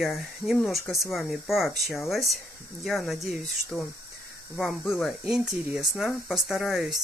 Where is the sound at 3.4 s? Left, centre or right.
Centre.